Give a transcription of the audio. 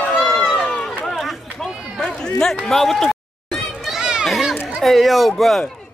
He's supposed to break his neck, bro. What the? Hey, yo, bro.